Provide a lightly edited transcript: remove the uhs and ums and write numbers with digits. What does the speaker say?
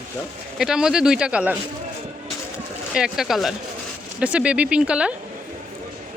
এটার মধ্যে দুইটা কালার, একটা কালার এটা হচ্ছে baby pink colour.